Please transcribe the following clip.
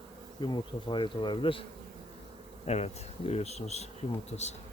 Yumurta faaliyeti olabilir. Evet, görüyorsunuz yumurtası.